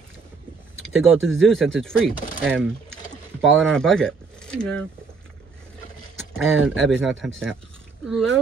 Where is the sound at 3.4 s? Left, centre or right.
Centre.